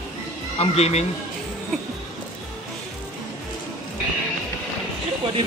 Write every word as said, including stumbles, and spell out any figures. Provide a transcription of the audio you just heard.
I'm gaming. What did